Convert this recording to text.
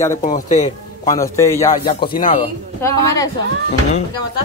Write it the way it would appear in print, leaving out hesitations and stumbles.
Ya de cuando esté ya cocinado. ¿Se va a comer eso?